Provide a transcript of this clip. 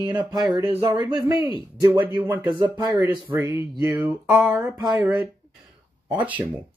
A pirate is alright with me. Do what you want, 'cause a pirate is free. You are a pirate. Ótimo!